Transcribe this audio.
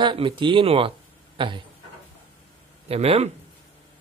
200 واط اهي. تمام.